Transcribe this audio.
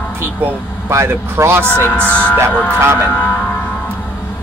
People by the crossings that were coming.